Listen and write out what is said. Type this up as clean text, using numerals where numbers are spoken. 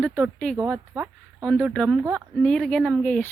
ತೊಟ್ಟಿಗೋ ಅಥವಾ ಒಂದು ಡ್ರಮ್ಗೋ ನೀರಿಗೆ ನಮಗೆ.